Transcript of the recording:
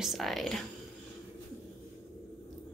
Side.